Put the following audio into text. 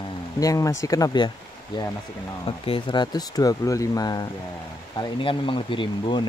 Ini yang masih kenop ya? Ya, masih kenop. Oke, 125. Ya, kalau ini kan memang lebih rimbun.